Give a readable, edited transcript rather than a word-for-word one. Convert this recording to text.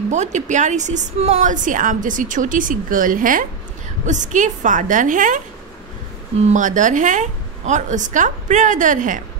बहुत ही प्यारी C small C आप जैसी छोटी सी गर्ल है, उसके फादर है, मदर है और उसका ब्रदर है।